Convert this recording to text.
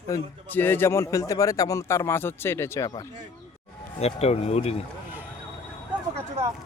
যে যেমন ফেলতে পারে তেমন তার মাছ হচ্ছে, এটা হচ্ছে ব্যাপার। একটাও নেই, উঠিনি।